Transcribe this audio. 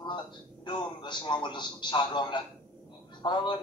እንደውም በስመ አብ ወወልድ ወመንፈስ ቅዱስ አሐዱ አምላክ።